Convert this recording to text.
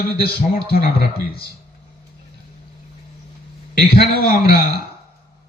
সমর্থন আমরা পেয়েছি। এখানেও আমরা।